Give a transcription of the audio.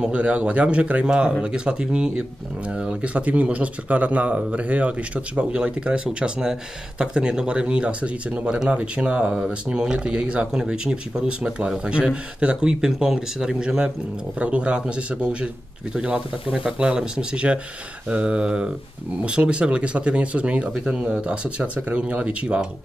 Mohli reagovat. Já vím, že kraj má legislativní možnost předkládat návrhy, a když to třeba udělají ty kraje současné, tak ten jednobarevný, dá se říct, jednobarevná většina ve sněmovně ty jejich zákony ve většině případů smetla. Jo. Takže to je takový ping-pong, kdy si tady můžeme opravdu hrát mezi sebou, že vy to děláte takhle, my takhle, ale myslím si, že muselo by se v legislativě něco změnit, aby ta asociace krajů měla větší váhu.